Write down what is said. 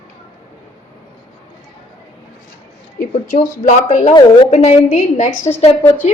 ఇప్పుడు tubes block అల్లా open అయింది. Next step వచ్చి